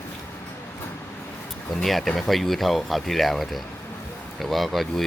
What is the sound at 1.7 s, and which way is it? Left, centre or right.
Speech, centre.